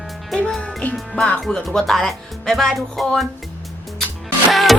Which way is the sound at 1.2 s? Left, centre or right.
Left.